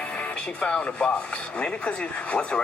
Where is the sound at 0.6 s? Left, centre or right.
Left.